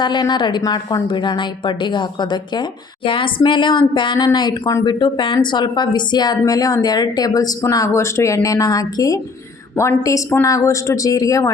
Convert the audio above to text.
ಮಸಾಲೆನ ರೆಡಿ ಮಾಡ್ಕೊಂಡು ಬಿಡೋಣ ಈ ಪಡ್ಡಿಗೆ ಹಾಕೋದಕ್ಕೆ. ಗ್ಯಾಸ್ ಮೇಲೆ ಒಂದು ಪ್ಯಾನನ್ನು ಇಟ್ಕೊಂಡ್ಬಿಟ್ಟು, ಪ್ಯಾನ್ ಸ್ವಲ್ಪ ಬಿಸಿ ಆದಮೇಲೆ ಒಂದು 2 ಟೇಬಲ್ ಸ್ಪೂನ್ ಆಗುವಷ್ಟು ಎಣ್ಣೆನ ಹಾಕಿ, 1 ಟೀ ಸ್ಪೂನ್ ಆಗುವಷ್ಟು ಜೀರಿಗೆ.